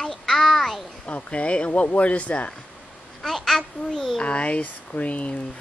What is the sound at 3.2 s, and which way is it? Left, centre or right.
Babbling, centre.